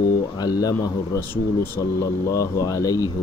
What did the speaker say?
علمه الرسول صلى الله عليه.